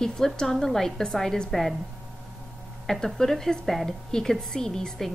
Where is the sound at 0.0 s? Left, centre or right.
Centre.